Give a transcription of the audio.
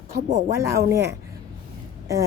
เขาบอกว่าเราเนี่ย